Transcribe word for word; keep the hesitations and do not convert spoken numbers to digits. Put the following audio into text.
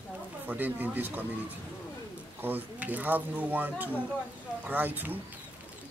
For them in this community because they have no one to cry to.